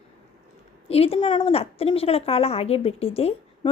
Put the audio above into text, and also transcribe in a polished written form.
ಇದನ್ನು ನಾನು ಒಂದು 10 ನಿಮಿಷಗಳ ಕಾಲ ಹಾಗೆ ಬಿಟ್ಟಿದ್ದೆ. ನೋಡಿ.